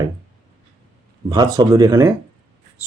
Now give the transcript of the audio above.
ভাত শব্দটি এখানে।